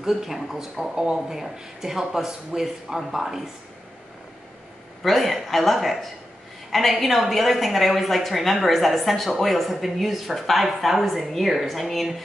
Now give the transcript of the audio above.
Good chemicals are all there to help us with our bodies. Brilliant. I love it. And you know, the other thing that I always like to remember is that essential oils have been used for 5,000 years. I mean,